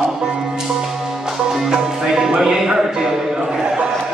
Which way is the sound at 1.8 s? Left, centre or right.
Centre.